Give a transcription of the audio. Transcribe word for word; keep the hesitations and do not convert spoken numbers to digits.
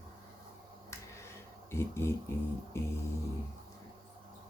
I, i, i, i.